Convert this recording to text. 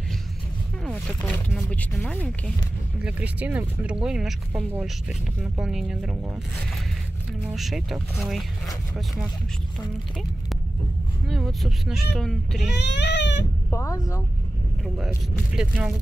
Ну, вот такой вот он обычный маленький. Для Кристины другой немножко побольше, то есть там наполнение другое. Для малышей такой. Посмотрим, что там внутри. Ну и вот, собственно, что внутри. Пазл. Ругаются. Плед не могу.